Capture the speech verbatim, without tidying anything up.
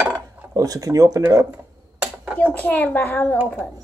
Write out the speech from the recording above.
Oh, so can you open it up? You can, but how to open?